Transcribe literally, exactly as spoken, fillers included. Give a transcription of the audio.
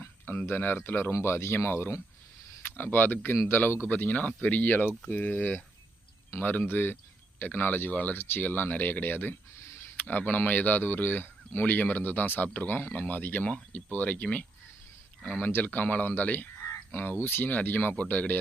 அந்த நேரத்தில் ரொம்ப அதிகமாக வரும். அப்போ அதுக்கு இந்த அளவுக்கு பார்த்திங்கன்னா பெரிய அளவுக்கு மருந்து டெக்னாலஜி வளர்ச்சிகள்லாம் நிறைய கிடையாது. அப்போ நம்ம ஏதாவது ஒரு மூலிகை மருந்து தான் சாப்பிட்ருக்கோம். நம்ம அதிகமாக இப்போ வரைக்குமே மஞ்சள் காமாலை வந்தாலே ஊசின்னு அதிகமாக போட்டது கிடையாது.